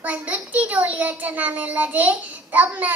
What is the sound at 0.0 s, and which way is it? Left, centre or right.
A child's voice, centre.